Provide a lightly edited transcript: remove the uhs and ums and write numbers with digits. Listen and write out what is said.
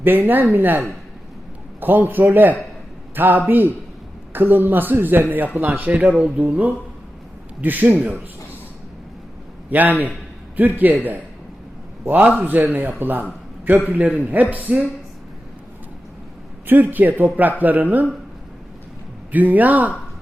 Beynelmilel kontrole tabi kılınması üzerine yapılan şeyler olduğunu düşünmüyoruz biz. Yani Türkiye'de Boğaz üzerine yapılan köprülerin hepsi Türkiye topraklarının dünya